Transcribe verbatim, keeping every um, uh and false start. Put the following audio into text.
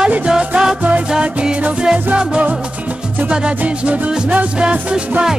De outra coisa que não seja o amor. Se o quadradismo dos meus versos vai.